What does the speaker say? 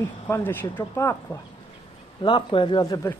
Quando c'è troppa acqua, l'acqua è arrivata per.